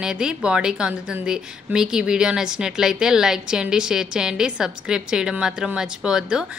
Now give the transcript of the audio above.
అనేది బాడీకి అందుతుంది. మీకు ఈ వీడియో నచ్చినట్లయితే లైక్ చేయండి, షేర్ చేయండి, సబ్స్క్రైబ్ చేయడం మాత్రం మర్చిపోవద్దు.